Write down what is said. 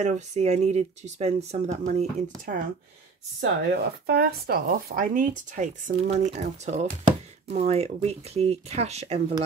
Obviously I needed to spend some of that money into town. So first off, I need to take some money out of my weekly cash envelope.